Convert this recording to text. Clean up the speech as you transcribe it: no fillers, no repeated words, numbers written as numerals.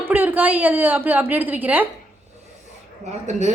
அப்படி ஒரு காய் அது அப்படி அப்படி எடுத்து வைக்கிறேன். வாழைத்தண்டு.